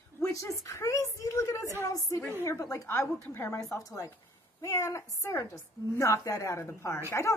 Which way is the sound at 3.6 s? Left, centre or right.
Left.